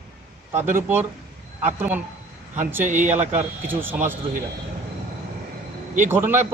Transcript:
তাদের উপর আক্রমণ হানছে এই এলাকার কিছু সমাজদ্রোহীরা। এই ঘটনায়।